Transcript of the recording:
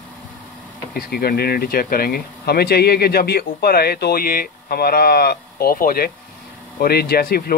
इसकी continuity check करेंगे। हमें चाहिए कि जब ये ऊपर आए तो ये हमारा ऑफ हो जाए और ये जैसे ही फ्लोट।